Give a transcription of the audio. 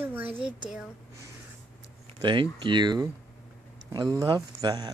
You want to do. Thank you. I love that.